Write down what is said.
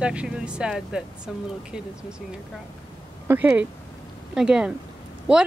It's actually really sad that some little kid is missing their croc. Okay, again. What